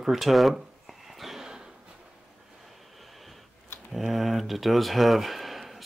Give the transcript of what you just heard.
Tub, and it does have